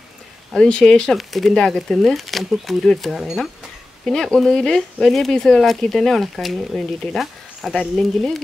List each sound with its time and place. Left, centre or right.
0.6 s speech: left
1.1 s speech: centre
1.5 s speech: centre
2.0 s speech: centre